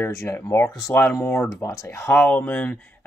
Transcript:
You know, Marcus Lattimore, Devontae Holloman,